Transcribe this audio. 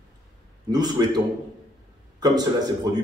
Nous souhaitons, comme cela s'est produit